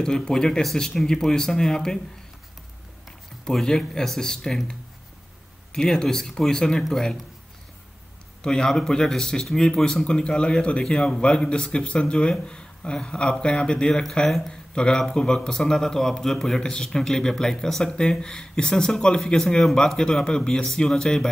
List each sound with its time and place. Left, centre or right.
0.0 s a man's voice: centre
3.1 s a sound: centre
3.6 s a man's voice: centre
5.7 s a man's voice: centre
8.4 s a man's voice: centre